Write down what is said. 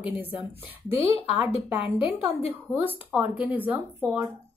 Organism. They are dependent on the host organism for